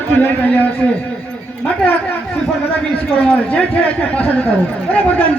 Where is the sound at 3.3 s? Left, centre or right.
Left.